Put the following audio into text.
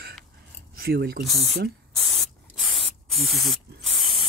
Fuel consumption. This is it.